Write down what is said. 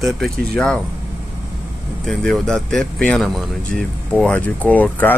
Setup aqui já, ó. Entendeu? Dá até pena, mano, de porra, de colocar.